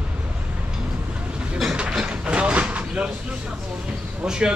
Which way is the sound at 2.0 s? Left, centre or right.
Right.